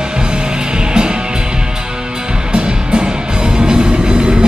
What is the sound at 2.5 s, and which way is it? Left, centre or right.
Music, right.